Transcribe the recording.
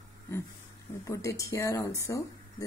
We'll put it here also.